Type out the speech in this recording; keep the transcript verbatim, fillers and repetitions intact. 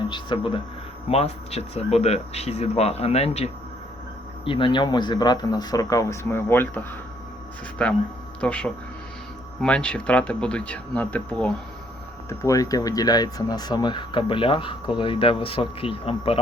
Чи це буде Mast, чи це буде шість і два Anenji. І на ньому зібрати на сорока восьми вольтах систему. То що менші втрати будуть на тепло. Тепло, яке виділяється на самих кабелях, коли йде високий ампераж.